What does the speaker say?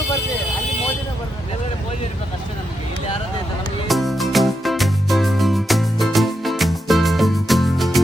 ಬರ್ಲಿ, ಅಲ್ಲಿ ಮೋದಿನೇ ಬರ್ಬೇಕು. ಮೇಲ್ಗಡೆ ಮೋದಿ ಇರ್ಬೇಕು ಅಷ್ಟೇ ನಮಗೆ. ಇಲ್ಲಿ ಯಾರದೇ ಇಲ್ಲ ನಮಗೆ.